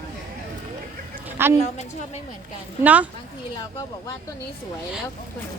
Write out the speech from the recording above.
อัน เรามันชอบไม่เหมือนกัน เนาะ บางทีเราก็บอกว่าต้นนี้สวยแล้วคน